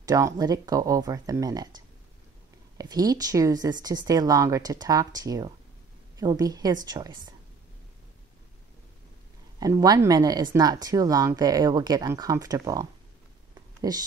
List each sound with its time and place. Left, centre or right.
0.0 s speech: centre
2.8 s speech: centre
9.6 s speech: centre